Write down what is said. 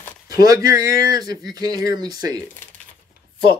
Plug your ears if you can't hear me say it. Fuck.